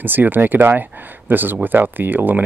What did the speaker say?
Can see with the naked eye. This is without the illumination.